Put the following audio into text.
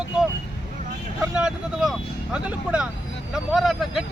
ಕರ್ನಾಟಕದ ಹಗಲು ಕೂಡ ನಮ್ಮ ಹೋರಾಟ ಗಟ್ಟಿ.